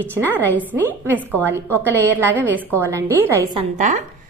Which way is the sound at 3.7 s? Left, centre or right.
Right.